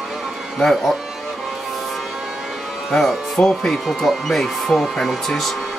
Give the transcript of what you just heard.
No, 4 people got me 4 penalties.